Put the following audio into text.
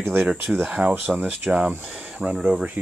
Regulator to the house on this job, run it over here.